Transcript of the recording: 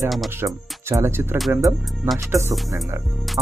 പരാമർശം. ചലച്ചിത്ര ഗ്രന്ഥം നഷ്ടസ്വപ്നങ്ങൾ.